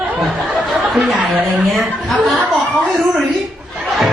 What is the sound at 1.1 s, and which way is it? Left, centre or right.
Chuckle, right.